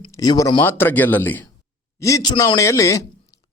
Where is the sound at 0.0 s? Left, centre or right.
Centre.